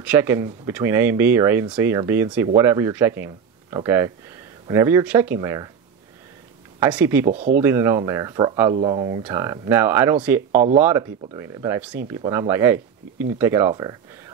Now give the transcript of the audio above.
Checking between A and B or A and C or B and C, whatever you're checking, okay? Whenever you're checking there, I see people holding it on there for a long time. Now, I don't see a lot of people doing it, but I've seen people, and I'm like, hey, you need to take it off here.